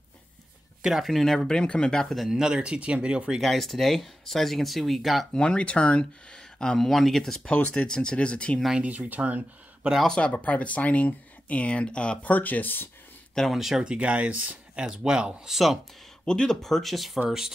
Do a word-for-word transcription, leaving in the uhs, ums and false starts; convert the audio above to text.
Good afternoon, everybody. I'm coming back with another T T M video for you guys today. So as you can see, we got one return. Um, wanted to get this posted since it is a Team nineties return, but I also have a private signing and a purchase that I want to share with you guys as well. So we'll do the purchase first.